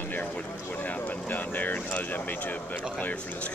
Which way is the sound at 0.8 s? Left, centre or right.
Left.